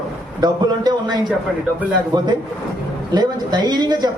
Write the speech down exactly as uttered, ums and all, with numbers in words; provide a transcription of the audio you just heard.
డబ్బులు ఉంటే ఉన్నాయని చెప్పండి, డబ్బులు లేకపోతే లేవని ధైర్యంగా చెప్పండి.